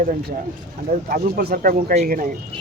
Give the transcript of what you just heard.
त्यांच्या आणि अजून पण सरकारकडून काही हे नाही.